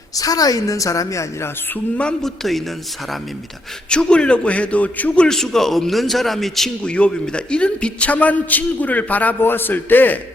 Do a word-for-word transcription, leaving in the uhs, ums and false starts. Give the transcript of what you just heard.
살아있는 사람이 아니라 숨만 붙어 있는 사람입니다. 죽으려고 해도 죽을 수가 없는 사람이 친구 욥입니다. 이런 비참한 친구를 바라보았을 때.